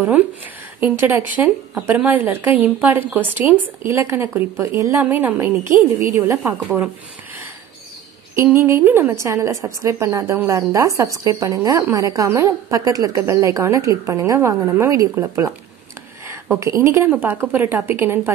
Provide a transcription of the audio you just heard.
போகிறோம். இன்ட்ரடக்ஷன், அப்புறமா இதில் இருக்க இம்பார்ட்டன்ட் கொஸ்டின்ஸ், இலக்கண குறிப்பு எல்லாமே நம்ம இன்னைக்கு இந்த வீடியோவில் பார்க்க போகிறோம். நீங்கள் இன்னும் நம்ம சேனலை சப்ஸ்கிரைப் பண்ணாதவங்களா இருந்தால் சப்ஸ்கிரைப் பண்ணுங்கள். மறக்காமல் பக்கத்தில் இருக்க பெல் ஐக்கானை கிளிக் பண்ணுங்கள். வாங்க நம்ம வீடியோக்குள்ளே போகலாம். ஓகே, இன்னைக்கு நம்ம பார்க்க போகிற டாபிக் என்னன்னு